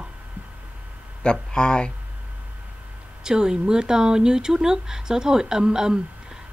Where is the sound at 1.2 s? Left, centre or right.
Left.